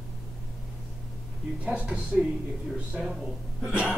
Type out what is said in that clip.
You test to see if your sample